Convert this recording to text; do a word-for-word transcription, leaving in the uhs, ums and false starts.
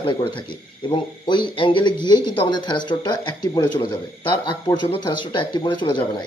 Apply করে থাকি এবং ওই অ্যাঙ্গেলে গিয়েই কিন্তু আমাদের থাইরিস্টরটা অ্যাক্টিভ মোডে চলে যাবে। তার আগ পর্যন্ত থাইরিস্টরটা অ্যাক্টিভ মোডে চলে যাবে না।